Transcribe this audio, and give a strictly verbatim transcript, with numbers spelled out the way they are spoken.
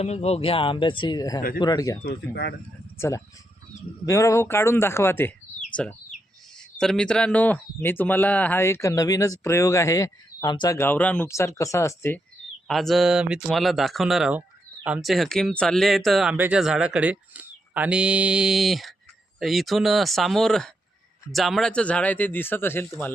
रमेश भाऊ, घ्या आंब्याची हा, कुऱ्हाड घ्या. थोडीशी काढ. चला भीमराव भाऊ, काढून दाखवा ते. चला तर मित्रांनो, मी तुम्हाला हा एक नवीनच प्रयोग आहे आमचा, गावरान उपचार कसा असते आज अ, मी तुम्हाला दाखवणार आहो. आमचे हकीम चालले आहेत आंब्याच्या झाडाकडे आणि इथून अ, समोर जांभळाचं झाड आहे, ते दिसत असेल तुम्हाला.